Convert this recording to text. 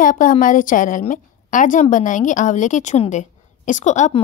आपका हमारे चैनल में। आज हम बनाएंगे आंवले के छुंदे। इसको आप